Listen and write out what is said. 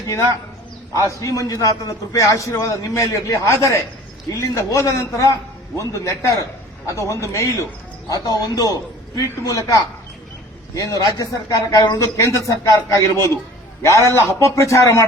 ದಿನ ಆ ಶ್ರೀ ಮಂಜುನಾಥನ ಕೃಪೆ ಆಶೀರ್ವಾದ ನಿಮ್ಮ ಮೇಲೆ ಇರಲಿ. ಆದರೆ ಇಲ್ಲಿಂದ ಹೋದ ನಂತರ ಒಂದು ಲೆಟರ್ ಅಥವಾ ಒಂದು ಮೇಲು ಅಥವಾ ಒಂದು ಟ್ವೀಟ್ ಮೂಲಕ ಏನು ರಾಜ್ಯ ಸರ್ಕಾರಕ್ಕಾಗಿರ್ಬೋದು, ಕೇಂದ್ರ ಸರ್ಕಾರಕ್ಕಾಗಿರ್ಬೋದು, ಯಾರೆಲ್ಲ ಅಪಪ್ರಚಾರ.